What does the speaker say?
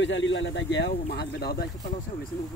Ali lá da Ideal, amarrado da roda, para lá você ver, se não.